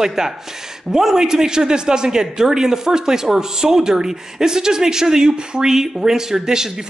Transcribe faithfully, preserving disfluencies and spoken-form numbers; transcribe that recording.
Like that. One way to make sure this doesn't get dirty in the first place, or so dirty, is to just make sure that you pre-rinse your dishes before.